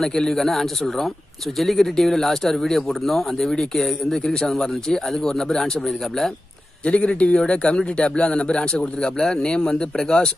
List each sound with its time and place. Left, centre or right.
0.0 s speech: centre
6.9 s a man's voice: left